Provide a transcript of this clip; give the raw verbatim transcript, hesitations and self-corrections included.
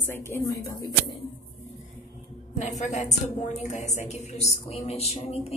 It's like in my belly button. And I forgot to warn you guys, like if you're squeamish or anything.